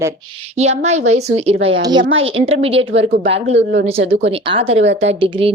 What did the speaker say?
ఈ అమ్మాయి వయసు 26. ఈ అమ్మాయి ఇంటర్మీడియట్ వరకు బెంగళూరులోనే చదువుకొని ఆ తర్వాత డిగ్రీ.